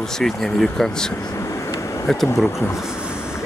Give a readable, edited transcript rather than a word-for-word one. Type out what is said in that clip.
Средние американцы. Это Бруклин.